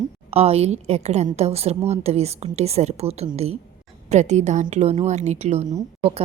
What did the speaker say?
Oil ఎక్కడ ఎంత అవసరమో అంత వేసుకుంటే సరిపోతుంది. ప్రతి దాంట్లోనూ అన్నిట్లోనూ ఒక.